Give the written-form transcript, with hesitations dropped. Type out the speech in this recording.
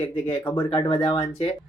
એક જગ્યાએ ખબર કાઢવા જવાનું છે.